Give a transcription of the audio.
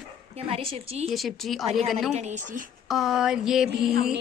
ये हमारे शिव जी, ये शिव जी और ये गन्नू गणेश जी, और ये भी।